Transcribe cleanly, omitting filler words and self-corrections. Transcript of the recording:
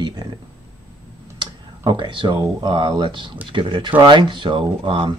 Dependent. Okay, so let's give it a try. So.